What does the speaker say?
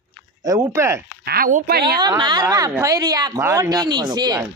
એ ઉપર. હા, ઉપર. મારવા ફરી આ ખોટીની છે.